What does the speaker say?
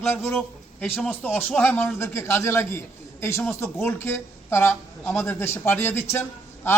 স্মাগলারগুলো এই সমস্ত অসহায় মানুষদেরকে কাজে লাগিয়ে এই সমস্ত গোল্ডকে তারা আমাদের দেশে পাঠিয়ে দিচ্ছেন। আর